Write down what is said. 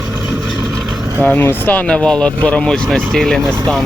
А ну, стане вал отбора мощності или не стане.